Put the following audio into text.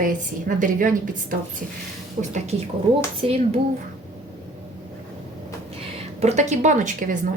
Спецій на дерев'яній підставці. Ось такій коробці він був. Про такі баночки ви знаєте.